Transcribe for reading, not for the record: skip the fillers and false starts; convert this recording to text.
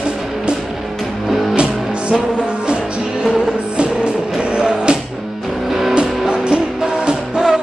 So I just sit here. I keep my